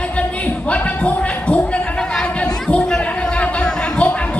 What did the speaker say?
กันดีว่าทั้งคู่นั้นคุมสถานการณ์กันคุมสถานการณ์กันต่างคนต่าง